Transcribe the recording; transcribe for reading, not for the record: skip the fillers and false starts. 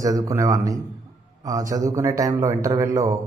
చదువుకునేవాడిని. చదువుకునే టైంలో ఇంటర్వెల్లో.